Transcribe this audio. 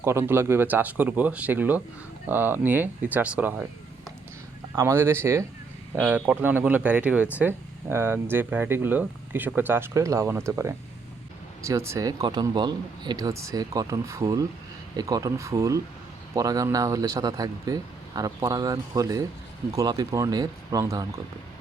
Cotton তুলা কীভাবে চাষ করব সেগুলো নিয়ে রিসার্চ করা হয়। আমাদের দেশে কটনের অনেকগুলো ভ্যারাইটি রয়েছে, যে ভ্যারাইটিগুলো কৃষকরা চাষ করে লাভবান হতে পারে। এটি হচ্ছে কটন বল, এটি হচ্ছে কটন ফুল। এই কটন ফুল পরাগায়ন না হলে সাদা থাকবে, আর পরাগায়ন হলে গোলাপি বর্ণের রং ধারণ করবে।